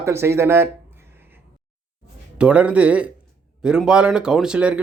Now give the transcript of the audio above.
செய்தனர். தொடர்ந்து பெரும்பாலான கவுன்சிலர்கள்.